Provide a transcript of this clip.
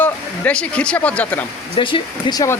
দেশি খিরসাপাত জাতের আম, দেশি খিরসাপাত।